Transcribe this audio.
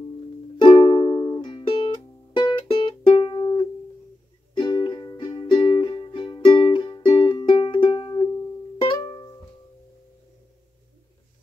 (no speech)